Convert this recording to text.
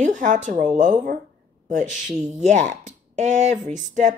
Knew how to roll over, but she yapped every step